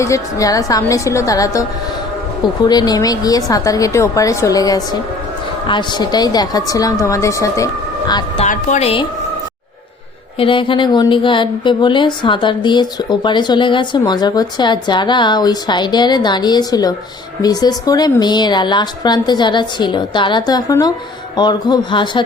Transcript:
যে যারা সামনে ছিল তারা তো পুকুরে নেমে গিয়ে সাঁতার কেটে ওপারে চলে গেছে, আর সেটাই দেখাচ্ছিলাম তোমাদের সাথে। আর তারপরে এরা এখানে গন্ডি কাটবে বলে সাঁতার দিয়ে ওপারে চলে গেছে, মজা করছে। আর যারা ওই সাইডে আরে দাঁড়িয়েছিল, বিশেষ করে মেয়েরা লাস্ট প্রান্তে যারা ছিল, তারা তো এখনও অর্ঘ্য ভাসা।